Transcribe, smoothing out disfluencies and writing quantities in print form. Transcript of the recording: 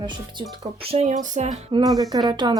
Szybciutko przeniosę nogę karaczana.